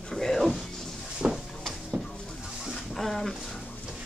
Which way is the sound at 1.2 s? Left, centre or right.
Right.